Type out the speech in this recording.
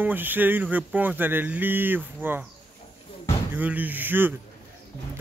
Chercher une réponse dans les livres religieux.